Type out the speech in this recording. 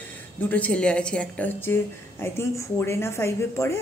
দুটো ছেলে আছে, একটা হচ্ছে I think 4-এ না 5-এ পড়ে।